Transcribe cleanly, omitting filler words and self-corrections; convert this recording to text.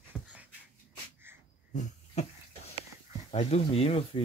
Vai dormir, meu filho.